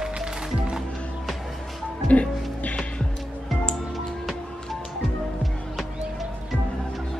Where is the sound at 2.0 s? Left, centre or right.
Left.